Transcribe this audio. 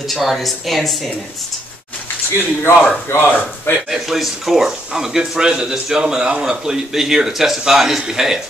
The charges and sentenced. Excuse me, Your Honor, may it please the court. I'm a good friend of this gentleman, and I want to be here to testify on his behalf.